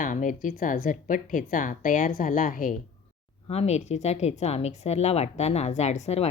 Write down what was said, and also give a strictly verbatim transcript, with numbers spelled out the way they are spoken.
मिरचीचा झटपट ठेचा तयार झाला आहे. हा मिरचीचा ठेचा मिक्सरला वाटताना जाडसर.